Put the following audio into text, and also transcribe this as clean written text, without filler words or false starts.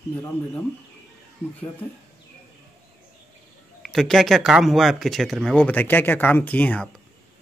मेरा मैडम मुखिया थे। तो क्या क्या काम हुआ है आपके क्षेत्र में, वो बताइए, क्या क्या काम किए हैं आप?